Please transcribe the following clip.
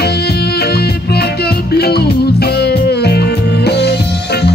Drug abuser.